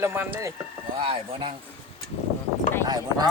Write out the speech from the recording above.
มันได้นี่ บ่อ้ายบ่นั่ง อ้ายบ่นั่ง